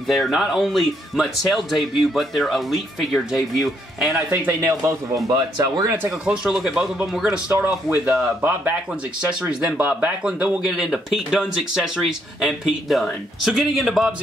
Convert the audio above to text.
Their not only Mattel debut, but their Elite figure debut, and I think they nailed both of them. But we're going to take a closer look at both of them. We're going to start off with Bob Backlund's accessories, then Bob Backlund, then we'll get it into Pete Dunne's accessories and Pete Dunne. So getting into Bob's